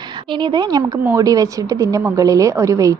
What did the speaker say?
ഇനി ഇത് നമുക്ക് മൂടി വെച്ചിട്ട് ഇതിന്റെ മുകളിൽ ഒരു വെയിറ്റ്